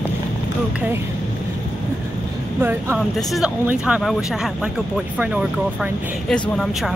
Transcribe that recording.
Okay. But this is the only time I wish I had like a boyfriend or a girlfriend is when I'm traveling.